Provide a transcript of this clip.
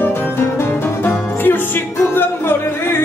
Que o Chico da Mouraria.